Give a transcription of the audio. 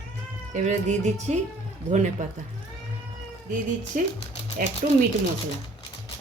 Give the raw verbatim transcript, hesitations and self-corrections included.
এবারে দিয়ে দিচ্ছি ধনে পাতা, দিয়ে দিচ্ছি একটু মিট মশলা।